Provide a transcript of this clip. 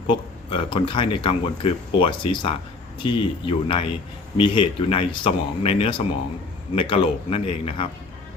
พวกคนไข้ในกังวลคือปวดศีรษะที่อยู่ในมีเหตุอยู่ในสมองในเนื้อสมองในกะโหลกนั่นเองนะครับ